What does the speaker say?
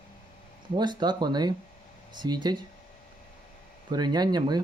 Ось так вони світять. Порівняння ми.